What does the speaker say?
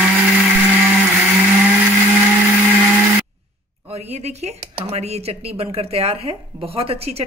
और ये देखिए हमारी ये चटनी बनकर तैयार है। बहुत अच्छी चटनी।